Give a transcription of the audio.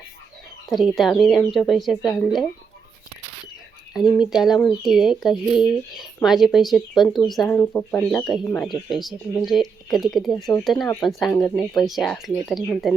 तर इथं आम्ही आमच्या पैशाचं आणलं आहे आणि मी त्याला म्हणते आहे काही माझे पैसे पण तू सांग पप्पांना काही माझे पैसे. म्हणजे कधी कधी असं होतं ना, आपण सांगत नाही, पैसे असले तरी म्हणते.